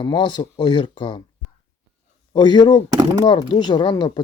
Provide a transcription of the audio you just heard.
Масу огірка. Огірок Гунар дуже рано.